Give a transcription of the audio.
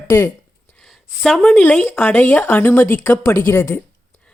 சமநிலை அடைய அனுமதிக்கப்படுகிறது.